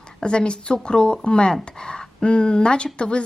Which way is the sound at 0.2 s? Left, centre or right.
Left.